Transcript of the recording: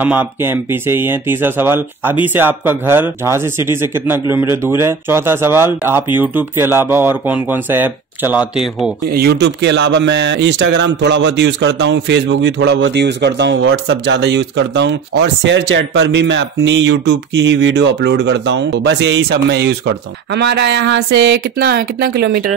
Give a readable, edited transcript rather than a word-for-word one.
हम आपके एमपी से ही हैं। तीसरा सवाल, अभी से आपका घर झांसी सिटी से कितना किलोमीटर दूर है? चौथा सवाल, आप यूट्यूब के अलावा और कौन कौन सा ऐप चलाते हो? यूट्यूब के अलावा मैं इंस्टाग्राम थोड़ा बहुत यूज करता हूँ, फेसबुक भी थोड़ा बहुत यूज करता हूँ, व्हाट्सअप ज्यादा यूज करता हूँ और शेयर चैट पर भी मैं अपनी यूट्यूब की ही वीडियो अपलोड करता हूँ। तो बस यही सब मैं यूज करता हूँ। हमारा यहाँ से कितना किलोमीटर?